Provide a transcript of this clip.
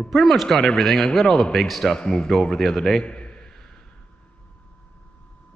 We pretty much got everything. Like, we got all the big stuff moved over the other day.